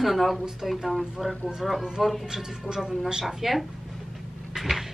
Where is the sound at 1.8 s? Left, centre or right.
Right.